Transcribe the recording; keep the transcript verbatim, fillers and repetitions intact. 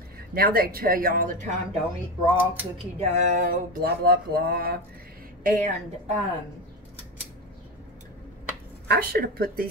Now they tell you all the time, don't eat raw cookie dough, blah, blah, blah. And um, I should have put these.